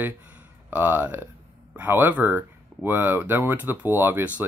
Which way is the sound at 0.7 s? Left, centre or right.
Right.